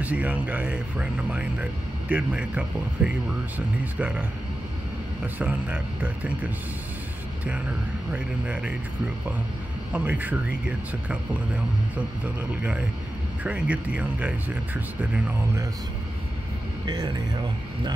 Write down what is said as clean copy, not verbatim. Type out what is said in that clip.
There's a young guy, a friend of mine, that did me a couple of favors, and he's got a son that I think is 10 or right in that age group. I'll make sure he gets a couple of them, the little guy. Try and get the young guys interested in all this. Anyhow, now.